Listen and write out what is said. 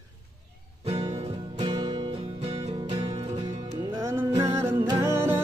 Na na na na.